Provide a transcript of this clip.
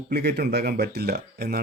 Duplicate ഉണ്ടാക്കാൻ പറ്റില്ല എന്നാണ്.